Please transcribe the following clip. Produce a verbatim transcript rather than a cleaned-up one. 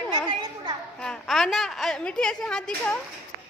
हाँ, आना। मिठी, ऐसे हाथ दिखाओ।